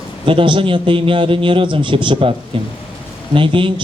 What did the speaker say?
Wydarzenia tej miary nie rodzą się przypadkiem. Największe